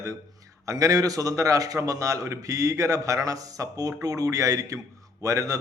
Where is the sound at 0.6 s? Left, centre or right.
Right.